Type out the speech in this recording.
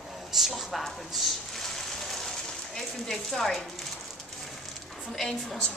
Slagwapens. Even een detail van een van onze